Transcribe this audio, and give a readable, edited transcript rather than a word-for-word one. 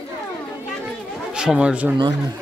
সময়ের জন্য।